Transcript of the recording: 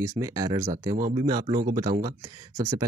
इसमें एरर्स आते हैं, वो अभी मैं आप लोगों को बताऊंगा। सबसे पहले।